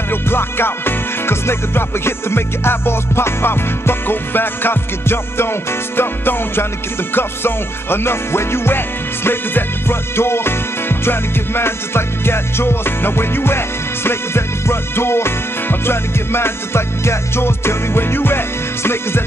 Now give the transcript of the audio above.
Your clock out. Cause Snake will drop a hit to make your eyeballs pop out. Fuck old bad cops get jumped on, stumped on, trying to get them cuffs on. Enough, where you at? Snake is at the front door. Trying to get mine just like you got yours. Now where you at? Snake is at the front door. I'm trying to get mine just like you got yours. Tell me where you at? Snake is at